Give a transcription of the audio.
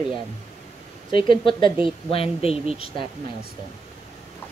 Yan. So you can put the date when they reach that milestone.